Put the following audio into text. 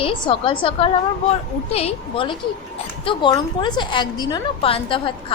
সকাল সকাল আমার বর উঠেই বলে কি, এত গরম পড়েছে, একদিনও না পান্তা ভাত।